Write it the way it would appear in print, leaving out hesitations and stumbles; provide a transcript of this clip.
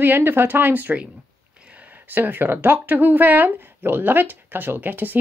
The end of her timestream. So if you're a Doctor Who fan, you'll love it, because you'll get to see